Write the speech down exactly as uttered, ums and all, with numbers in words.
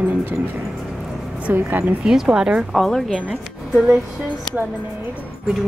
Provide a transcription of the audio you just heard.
And ginger. So we've got infused water, all organic. Delicious lemonade. We do